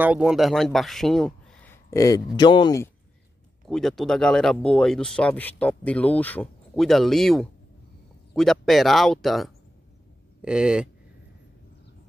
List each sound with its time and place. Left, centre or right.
0.0 s speech: centre
3.6 s speech: centre